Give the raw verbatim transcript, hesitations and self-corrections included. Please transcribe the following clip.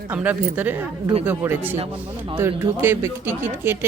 আমরা ভেতরে ঢুকে পড়েছি। তো ঢুকে টিকিট কেটে।